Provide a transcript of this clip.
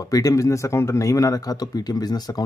Paytm business account नहीं बना रखा तो Paytm business account.